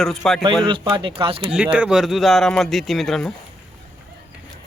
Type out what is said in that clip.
रोज पाठी पण पहिली रोज पहाटे कास कशी. लिटर भर दूध आरामात देते मित्रांनो.